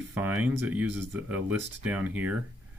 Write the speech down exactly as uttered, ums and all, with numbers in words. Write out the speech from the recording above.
Finds, it uses the, a list down here.